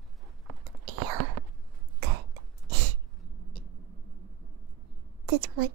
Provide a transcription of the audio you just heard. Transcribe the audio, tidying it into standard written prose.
Yeah, good. Did more.